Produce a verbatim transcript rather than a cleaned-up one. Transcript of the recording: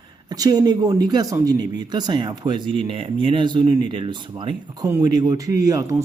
အခြေအနေကိုအနီးကပ်စောင့်ကြည့်နေပြီးသက်ဆိုင်ရာအဖွဲ့အစည်းတွေနဲ့အမြဲတမ်းဆွေးနွေးနေတယ်လို့ဆိုပါတယ်။အခွန်ငွေတွေကိုထိထိရောက်သုံး